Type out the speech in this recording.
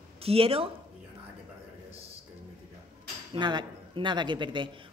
Quiero. Y yo Nada que perder, que es mítica. Nada, nada que perder.